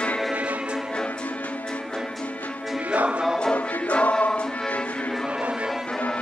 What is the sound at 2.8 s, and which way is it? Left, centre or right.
Music, right.